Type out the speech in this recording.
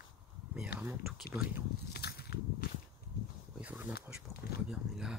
Mais il y a vraiment tout qui est brillant. Il faut que je m'approche pour qu'on voit bien, mais là,